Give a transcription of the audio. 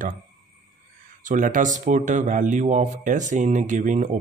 So let us put a value of S in given.